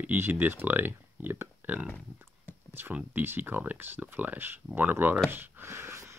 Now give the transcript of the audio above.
Easy display. Yep, and it's from DC Comics, The Flash, Warner Brothers.